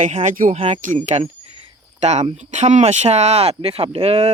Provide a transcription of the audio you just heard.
หาอยู่หากินกัน ตามธรรมชาติเด้อครับเด้